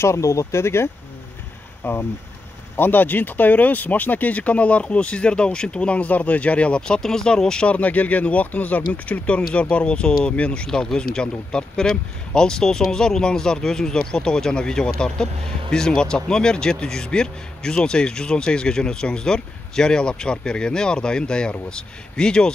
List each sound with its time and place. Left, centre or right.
0.0 s speech: left; by 22.5 s centre